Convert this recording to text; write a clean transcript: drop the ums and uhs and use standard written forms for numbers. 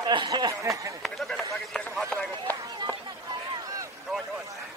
बेटा बैलेंस आगे दिया कर, हाथ चलाएगा। शाबाश शाबाश।